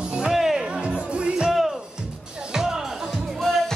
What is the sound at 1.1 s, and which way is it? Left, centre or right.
Music, centre.